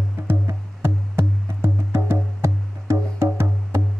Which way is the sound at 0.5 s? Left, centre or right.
Right.